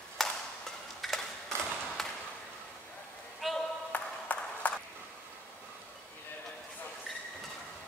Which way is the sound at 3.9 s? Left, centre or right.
Left.